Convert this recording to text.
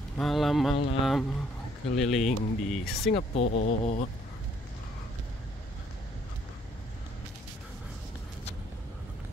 Malam-malam keliling di Singapura.